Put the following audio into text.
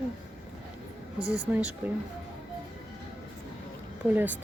Зі знижкою. Поліестер.